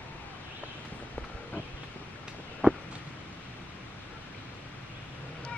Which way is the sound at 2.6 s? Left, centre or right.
Right.